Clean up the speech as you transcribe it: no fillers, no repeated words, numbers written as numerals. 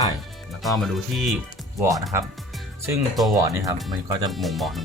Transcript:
แล้วก็มาดูที่วอร์ดนะครับ ซึ่งตัววอร์ดนี่ครับมันก็จะบ่งบอกถึง